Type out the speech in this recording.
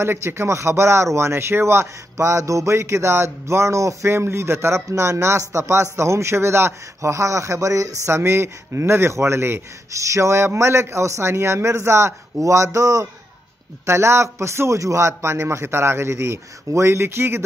ملک چې کومه خبره روانه شوې وه په دوبۍ کې د دواړو فیملی د طرف نه ناسته پاسته هم شوې ده، خو هغه خبرې سمې نه دي خوړلې. شعیب ملک او ثانیه مرزا واده طلاق په څه وجوهات باندې مخې ته راغلي دي؟ ویل کېږي.